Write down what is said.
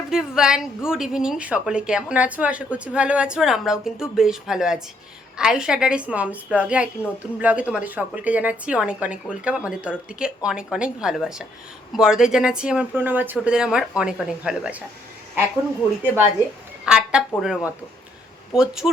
Everyone, good evening. সকলে কেমন আছো? আশা করছি ভালো আছো, আর আমরাও কিন্তু বেশ ভালো আছি। আয়ুষ আডারিস মমস ব্লগে একটি নতুন ব্লগে তোমাদের সকলকে জানাচ্ছি অনেক অনেক welcome. আমাদের তরফ থেকে অনেক অনেক ভালোবাসা। বড়দের জানাচ্ছি আমার প্রণাম, আর ছোটদের আমার অনেক অনেক ভালোবাসা। এখন ঘড়িতে বাজে 8:15 মতো। প্রচুর।